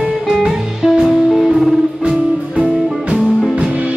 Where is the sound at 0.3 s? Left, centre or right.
Centre.